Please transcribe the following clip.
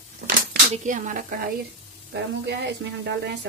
तो देखिए हमारा कढ़ाई गर्म हो गया है। इसमें हम डाल रहे हैं।